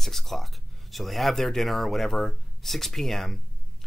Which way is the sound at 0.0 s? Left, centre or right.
Centre.